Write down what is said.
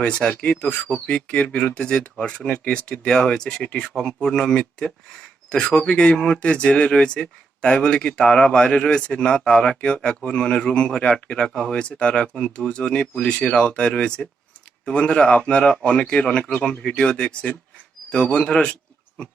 হয়েছে আর কি। তো শফিকের বিরুদ্ধে যে ধর্ষণের কেসটি দেওয়া হয়েছে সেটি সম্পূর্ণ মিথ্যে। তো শফিক এই মুহূর্তে জেলে রয়েছে, তাই বলে কি তারা বাইরে রয়েছে? না, তারাকেও এখন মানে রুম ঘরে আটকে রাখা হয়েছে। তারা এখন দুজনই পুলিশের আওতায় রয়েছে। তো বন্ধুরা, আপনারা অনেকের অনেক রকম ভিডিও দেখছেন। তো বন্ধুরা,